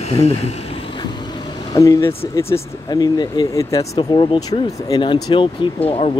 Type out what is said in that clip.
I mean, that's the horrible truth. And until people are